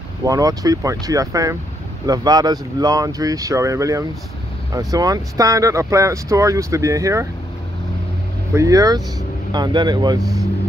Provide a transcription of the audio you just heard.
103.3 FM, Levada's Laundry, Sherwin Williams, and so on. Standard Appliance Store used to be in here for years, and then it was